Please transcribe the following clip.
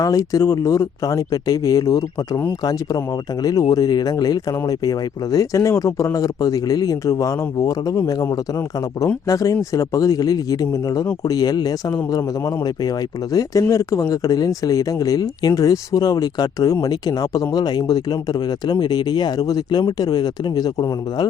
நாளை திருவள்ளூர், ராணிப்பேட்டை, வேலூர் மற்றும் காஞ்சிபுரம் மாவட்டங்களில் ஓரிரு இடங்களில் கனமழை பெய்ய வாய்ப்புள்ளது. சென்னை மற்றும் புறநகர் பகுதிகளில் இன்று வானம் ஓரளவு மேகமூட்டத்துடன் காணப்படும். நகரின் சில பகுதிகளில் இடி மின்னலுடன் கூடிய லேசானது முதல் மிதமான மழை பெய்ய வாய்ப்புள்ளது. தென்மேற்கு வங்கக்கடலின் சில இடங்களில் இன்று சூறாவளி காற்று மணிக்கு 40 முதல் 50 கிலோமீட்டர் வேகத்திலும் இடையிடையே 60 கிலோமீட்டர் வேகத்திலும் வீசக்கூடும் என்பதால்.